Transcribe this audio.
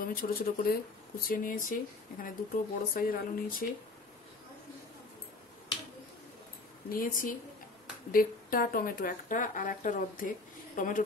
আমি ছোট ছোট করে কুচিয়ে নিয়েছি। এখানে দুটো বড় সাইজের আলু নিয়েছি। 1.5টা টমেটো, একটা আর একটা অর্ধেক টমেটো।